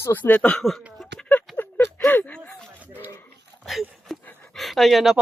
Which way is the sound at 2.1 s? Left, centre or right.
Left.